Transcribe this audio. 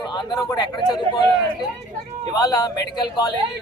అందరూ కూడా ఎక్కడ చదువుకోవాలంటే ఇవాళ మెడికల్ కాలేజీలు.